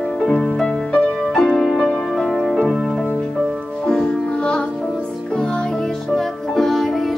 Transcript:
Опускаешь на клавиши.